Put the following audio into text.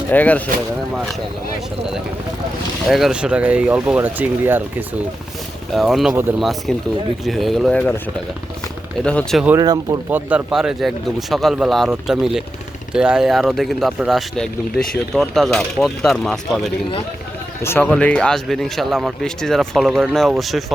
1100 টাকা না? মাশাআল্লাহ মাশাআল্লাহ। দেখেন 1100 টাকা এই অল্প করে চিংড়ি আর কিছু অন্য পদের মাছ কিন্তু বিক্রি হয়ে গেল 1100 টাকা। এটা হচ্ছে হরিরামপুর পদ্মার পাড়ে যে একদম সকালবেলা আড়তটা মিলে, তো এই আড়তে কিন্তু আপনারা আসলে একদম দেশীয় তরতাজা পদ্মার মাছ পাবেন কিন্তু। তো সকলেই আসবেন ইনশাল্লাহ। আমার পেজটি যারা ফলো করেন না অবশ্যই।